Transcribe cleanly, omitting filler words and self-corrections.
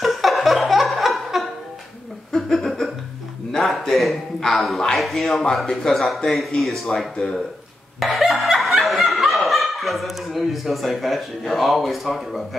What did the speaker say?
Not that I like him, because I think he is like the... Because I just knew you was going to say Patrick. You're always talking about Patrick.